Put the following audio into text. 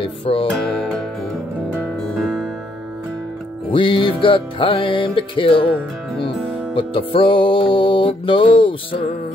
Frog. We've got time to kill, but the frog, no sir.